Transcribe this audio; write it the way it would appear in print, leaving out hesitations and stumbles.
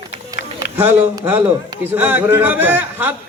Hello hello, কিছুক্ষণ ধরে রাখবা। কিভাবে হাত।